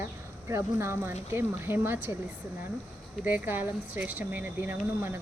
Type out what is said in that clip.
ప్రభు నామానికే మహిమ చెల్లిస్తున్నాను. ఉదయకాలం శ్రేష్టమైన దినమును మన.